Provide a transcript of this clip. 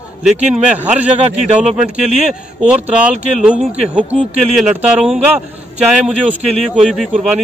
लेकिन मैं हर जगह की डेवलपमेंट के लिए और त्राल के लोगों के हुकूक के लिए लड़ता रहूंगा, चाहे मुझे उसके लिए कोई भी कुर्बानी।